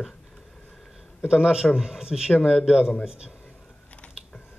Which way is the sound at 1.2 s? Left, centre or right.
Right.